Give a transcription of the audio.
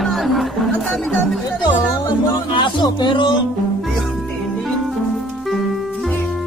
Ang dami-dami Ito, mukhang aso, pero hindi.